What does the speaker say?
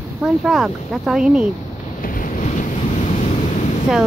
One frog, that's all you need. So